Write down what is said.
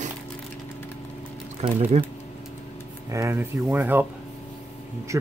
It's kind of you. And if you want to help contribute.